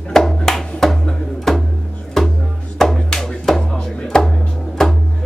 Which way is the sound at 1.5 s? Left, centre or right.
Centre.